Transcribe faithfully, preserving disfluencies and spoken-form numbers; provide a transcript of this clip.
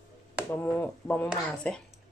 Ba mu ba mu maase.